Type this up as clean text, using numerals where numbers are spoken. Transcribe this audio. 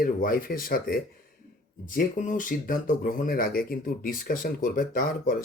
ওয়াইফের সাথে যে কোনো সিদ্ধান্ত গ্রহণের আগে কিন্তু ডিসকাশন করবে, তারপরে।